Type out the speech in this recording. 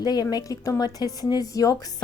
Yemeklik domatesiniz yoksa.